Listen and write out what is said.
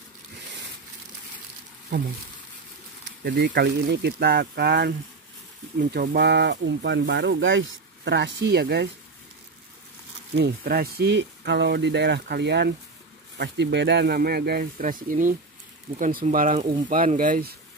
Ngomong. Jadi kali ini kita akan mencoba umpan baru guys, terasi ya guys. Nih terasi, kalau di daerah kalian pasti beda namanya guys. Terasi ini bukan sembarang umpan guys.